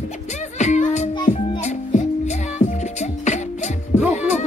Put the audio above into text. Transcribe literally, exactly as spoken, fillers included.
Look, look.